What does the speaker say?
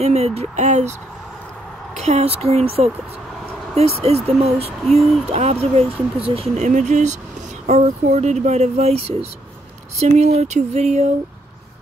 Image as Cassegrain focus. This is the most used observation position. Images are recorded by devices similar to video.